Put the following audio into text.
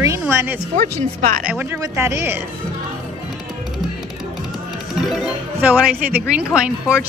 Green one is Fortune Spot. I wonder what that is. So when I say the green coin, Fortune.